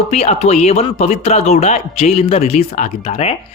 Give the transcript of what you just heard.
ಅಥವಾ A1 Pavithra Gowda ಜೈಲಿಂದ release ಆಗಿದ್ದಾರೆ.